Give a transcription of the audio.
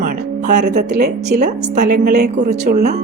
ഭാരതത്തിലെ ചില സ്ഥലങ്ങളെക്കുറിച്ചുള്ള.